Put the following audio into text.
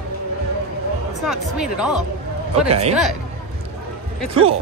It's not sweet at all, but it's good. It's cool.